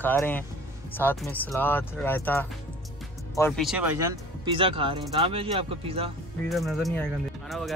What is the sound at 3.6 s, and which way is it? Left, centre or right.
A man's voice, centre.